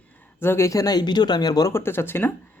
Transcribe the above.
যাই হোক, এখানে এই ভিডিওটা আমি আর বড় করতে চাচ্ছি না।